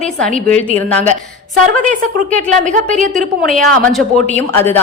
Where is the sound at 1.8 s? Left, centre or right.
Right.